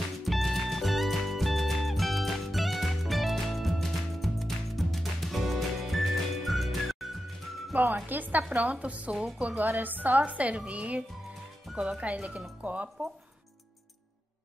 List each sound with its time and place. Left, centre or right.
0.2 s music: centre
7.7 s a woman's voice: right
9.7 s a woman's voice: right